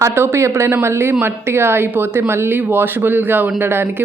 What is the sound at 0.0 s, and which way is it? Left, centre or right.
Speech, right.